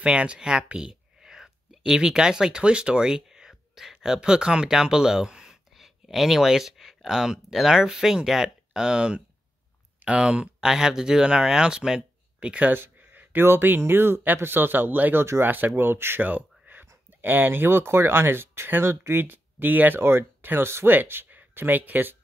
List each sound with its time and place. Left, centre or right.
0.0 s speech: right
10.6 s speech: centre
12.7 s speech: right
16.2 s a sound: right
17.2 s speech: right
20.0 s speech: right